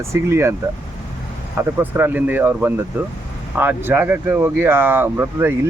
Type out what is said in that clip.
ಸಿಗಲಿ ಅಂತ. ಅದಕ್ಕೋಸ್ಕರ ಅಲ್ಲಿಂದ ಅವ್ರು ಬಂದದ್ದು. ಆ ಜಾಗಕ್ಕೆ ಹೋಗಿ ಆ ಮೃತದೇಹ.